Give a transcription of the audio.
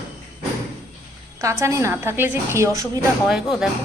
কাচানি না থাকলে যে কী অসুবিধা হয় গো, দেখো।